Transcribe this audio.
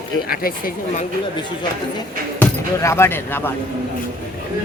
এই 28 সাইজের মালগুলো বেশি চলতেছে, রাবারের, রাবার।